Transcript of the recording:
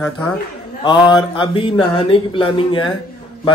था और अभी नहाने की प्लानिंग है।